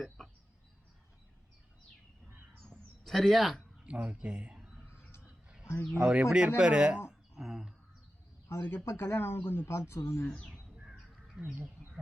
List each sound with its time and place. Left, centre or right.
2.6 s a sound: centre
3.8 s speech: right
5.9 s speech: centre
7.1 s a sound: centre
8.7 s speech: left
10.5 s bird: centre
11.4 s speech: right